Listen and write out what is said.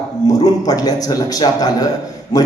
मरून पडल्याचं लक्षात आलं. मग.